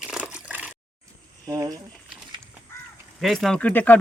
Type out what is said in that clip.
Guys, നമുക്ക് കിട്ടിയ.